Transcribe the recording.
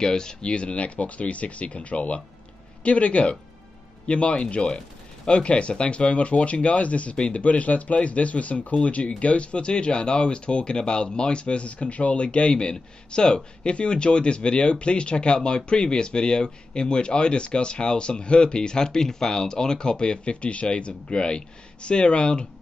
Ghost using an Xbox 360 controller. Give it a go. You might enjoy it. Okay, so thanks very much for watching, guys. This has been the British Let's Plays. This was some Call of Duty Ghost footage, and I was talking about mice versus controller gaming. So, if you enjoyed this video, please check out my previous video in which I discussed how some herpes had been found on a copy of 50 Shades of Grey. See you around.